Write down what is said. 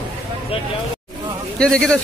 ये देखिए।